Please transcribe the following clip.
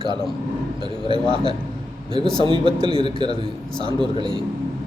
காலம் வெகு விரைவாக வெகு சமீபத்தில் இருக்கிறது. சான்றோர்களே.